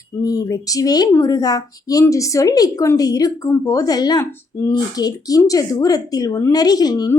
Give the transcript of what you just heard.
நீ வெற்றிவேல் முருகா என்று சொல்லிக் கொண்டு இருக்கும் போதெல்லாம் நீ கேட்கின்ற தூரத்தில் உன்னருகில் நின்று.